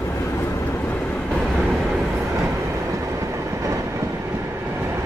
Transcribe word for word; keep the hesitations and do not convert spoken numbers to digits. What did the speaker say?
(no speech)